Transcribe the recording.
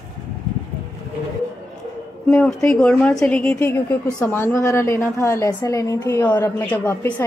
मैं उठते ही गोलमार चली गई थी क्योंकि कुछ सामान वगैरह लेना था, लहसुन लेनी थी। और अब मैं जब वापस आई।